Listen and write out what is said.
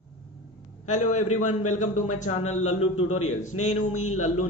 Hello everyone, welcome to my channel Lallu tutorials. నేను మీ లల్లు.